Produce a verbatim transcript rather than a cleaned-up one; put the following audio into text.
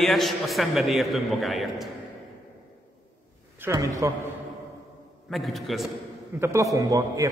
A szenvedélyért önmagáért. És olyan, mintha megütköz, mint a plafonba.